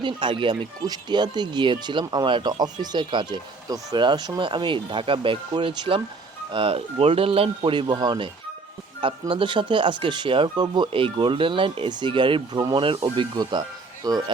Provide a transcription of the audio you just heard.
দিন আগে আমি কুষ্টিয়াতে গিয়েছিলাম আমার একটা অফিসের কাজে। তো ফেরার সময় আমি ঢাকা ব্যাক করেছিলাম গোল্ডেন লাইন পরিবহনে। আপনাদের সাথে আজকে শেয়ার করব এই golden line AC গাড়ির ভ্রমণের অভিজ্ঞতা। তো।